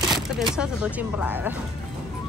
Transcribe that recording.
这边车子都进不来了。